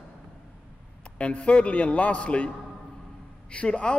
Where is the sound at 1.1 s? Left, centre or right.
Left.